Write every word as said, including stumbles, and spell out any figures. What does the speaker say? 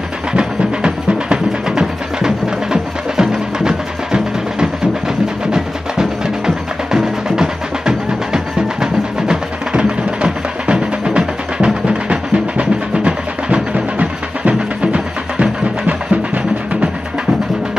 (no speech)